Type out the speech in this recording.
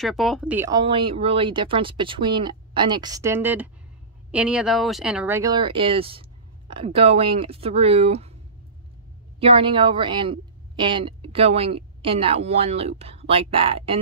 Triple. The only really difference between an extended, any of those, and a regular is going through, yarning over and going in that one loop like that. And